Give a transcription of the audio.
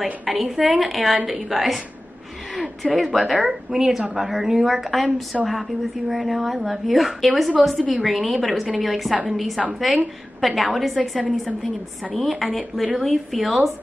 Like anything. And you guys, today's weather, we need to talk about her. New York, I'm so happy with you right now. I love you. It was supposed to be rainy, but it was gonna be like 70 something, but now it is like 70 something and sunny, and it literally feels